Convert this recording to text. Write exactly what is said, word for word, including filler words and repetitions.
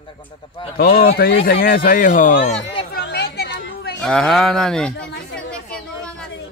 Todos te dicen eso, hijo. Te prometen las nubes. Ajá, Nani.